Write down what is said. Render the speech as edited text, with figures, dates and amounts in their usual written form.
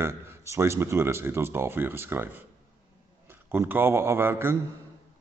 Sweismetodes het ons daar vir jou geskryf. Konkawe afwerking.